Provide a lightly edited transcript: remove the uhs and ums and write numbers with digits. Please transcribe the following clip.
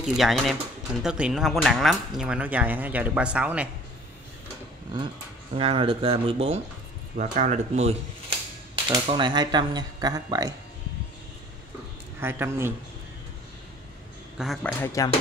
Chiều dài nha anh em. Hình thức thì nó không có nặng lắm nhưng mà nó dài được 36 nè. Ngang là được 14 và cao là được 10. Rồi con này 200 nha, KH7 200.000, KH7 200.